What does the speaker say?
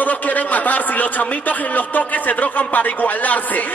Todos quieren matarse y los chamitos en los toques se drogan para igualarse.